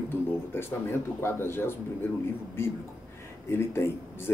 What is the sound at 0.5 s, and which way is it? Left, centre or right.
Speech, left.